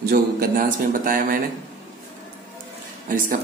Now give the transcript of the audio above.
जो गद्यांश में बताया मैंने। और इसका।